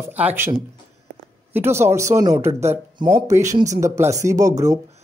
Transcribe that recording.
Action. It was also noted that more patients in the placebo group